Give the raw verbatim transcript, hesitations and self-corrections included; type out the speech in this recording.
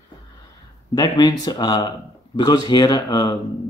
That means uh, because here uh,